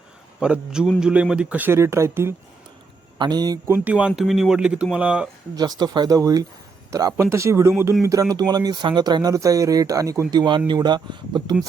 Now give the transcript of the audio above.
परत जून जुलैमध्ये कसे रेट राहतील आणि कोणती वाण तुम्ही निवडले की तुम्हाला जास्त फायदा होईल. तर आपण तशी व्हिडिओमधून मित्रांनो तुम्हाला मी सांगत राहणारच आहे रेट आणि कोणती वाण निवडा, पण तुमचं.